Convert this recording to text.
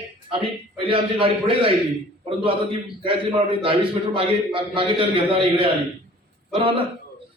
आम्ही पहिले आमची गाडी पुढे जायची, परंतु आता ती काहीतरी मला वाटतं 10-20 मीटर मागे मागे टर्न घेताना इकडे आली, बरोबर ना?